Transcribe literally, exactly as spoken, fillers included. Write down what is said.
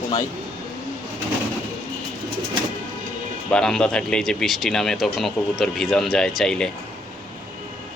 নাই। বারান্দা থাকলেই যে বৃষ্টি নামে তখনও কবুতর ভিজান যায় চাইলে।